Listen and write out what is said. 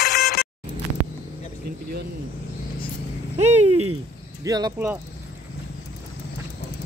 Habis ini videoan. Hei, dia lah pula.